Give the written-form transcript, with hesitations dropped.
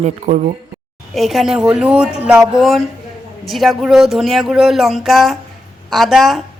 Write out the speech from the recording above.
করব। এখানে হলুদ, লবণ, জিরা গুঁড়ো, ধনিয়া গুঁড়ো, লঙ্কা, আদা।